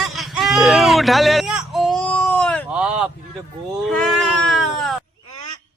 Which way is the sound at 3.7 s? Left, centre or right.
Centre.